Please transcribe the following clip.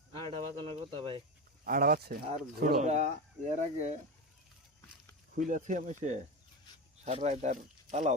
আড়া বাজানোর কথা ভাই। আড়া বাজছে। আর ঘোড়া এর আগে খুলে থুয়ে মেশে সারা রাত আর তালা।